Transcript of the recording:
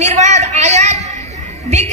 निर्वाध, आयात, विक्री।